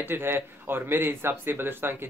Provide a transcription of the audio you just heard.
है और मेरे हिसाब से बलूचिस्तान के।